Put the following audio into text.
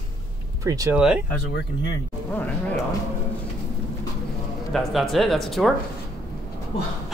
Pretty chill, eh? How's it working here? All right, right on. That's it? That's a tour?